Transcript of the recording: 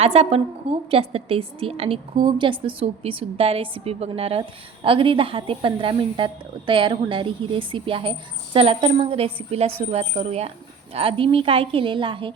आज आपण खूप जास्त टेस्टी आणि खूप जास्त सोपीसुद्धा रेसिपी बघणार आहोत. अगदी 10 ते 15 मिनटात तयार होणारी ही रेसिपी आहे. चला तर मग रेसिपीला सुरुवात करूया. आधी मी काय केलेलं आहे,